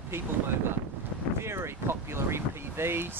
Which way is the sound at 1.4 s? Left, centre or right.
Right.